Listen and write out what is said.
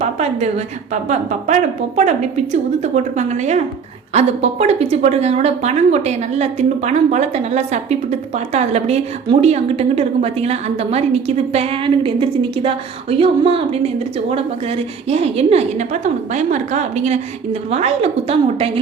பாப்பா இந்த பப்பாட பொப்படை அப்படியே பிச்சு உதுத்து போட்டிருப்பாங்க இல்லையா, அந்த பொப்படை பிச்சு போட்டிருக்காங்களோட பனங்கொட்டையை நல்லா தின்னு பனம் பழத்தை நல்லா சப்பி விட்டு பார்த்தா அதில் அப்படியே முடி அங்கிட்டு அங்கிட்டு இருக்கும் பார்த்தீங்களா, அந்த மாதிரி நிற்கிது. பேனுக்கிட்டு எந்திரிச்சு நிற்கிதா. ஐயோ அம்மா அப்படின்னு எந்திரிச்சு ஓட பார்க்குறாரு. ஏன் என்ன என்னை பார்த்தா உனக்கு பயமாக இருக்கா அப்படிங்கிற இந்த வாயில் குத்தாம விட்டாங்க.